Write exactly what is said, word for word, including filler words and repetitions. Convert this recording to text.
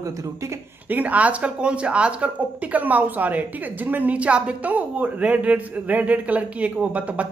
के थ्रू, ठीक है। लेकिन आजकल कौन से, आजकल ऑप्टिकल माउस आ रहे हैं, ठीक है, जिनमें नीचे आप देखते हो वो red red red red colour की एक वो।